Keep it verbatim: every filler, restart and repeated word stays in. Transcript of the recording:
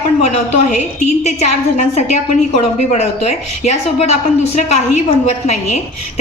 आपण बनवतो आहे. तीन ते चार जणांसाठी आपण ही कोळंबी बनवतोय. यासोबत आपण दुसरं काहीही बनवत नाहीये.